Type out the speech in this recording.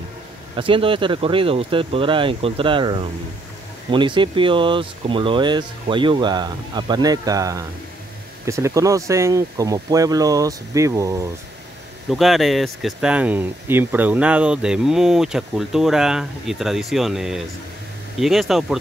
Haciendo este recorrido usted podrá encontrar municipios como lo es Juayúa, Apaneca, que se le conocen como pueblos vivos, lugares que están impregnados de mucha cultura y tradiciones. Y en esta oportunidad